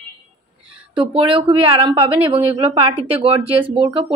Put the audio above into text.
তো পরেও খুবই আরাম পাবেন এবং এগুলো পার্টিতে গর্জিয়াস বোরকা।